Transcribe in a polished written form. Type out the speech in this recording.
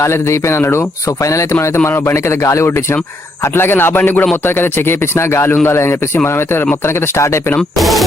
గాలి అయితే దిగిపోయింది అన్నాడు. సో ఫైనల్ అయితే మనమైతే మన బండికి అయితే గాలి కొట్టించినాం. అట్లాగే నా బండికి కూడా మొత్తానికి అయితే చెక్ చేయించిన గాలి ఉందా అని చెప్పేసి మనమైతే మొత్తానికి అయితే స్టార్ట్ అయిపోయినాం.